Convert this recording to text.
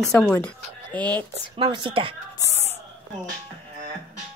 Someone. It's Mamacita.